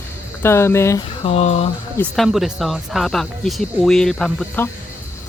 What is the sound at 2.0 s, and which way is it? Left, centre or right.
Speech, centre.